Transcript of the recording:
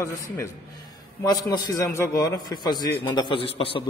Fazer assim mesmo. O máximo que nós fizemos agora foi mandar fazer o espaçador.